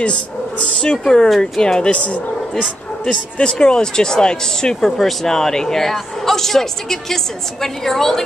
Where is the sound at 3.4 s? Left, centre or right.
Left.